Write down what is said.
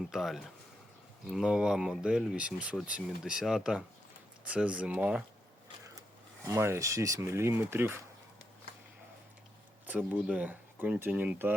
Нова модель 870. Це зима. Має 6 мм. Це буде Continental.